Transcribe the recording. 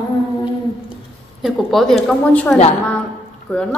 Thì của bố thì có muốn chơi mà của nó.